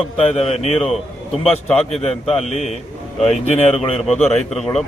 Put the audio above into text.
ಹೋಗ್ತಾ ಇದ್ದಾವೆ, ನೀರು ತುಂಬಾ ಸ್ಟಾಕ್ ಇದೆ ಅಂತ ಅಲ್ಲಿ ಇಂಜಿನಿಯರ್ಗಳು ಇರ್ಬೋದು, ರೈತರುಗಳು.